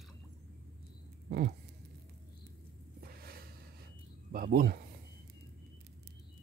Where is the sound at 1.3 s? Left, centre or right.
Right.